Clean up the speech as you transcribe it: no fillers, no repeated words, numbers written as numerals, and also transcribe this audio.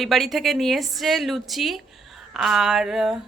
ওই বাড়ি থেকে নিয়ে এসছে লুচি আর।